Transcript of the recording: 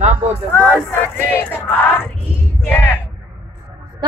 नाम बोल दो। बोल सच्चे दरबार की जय।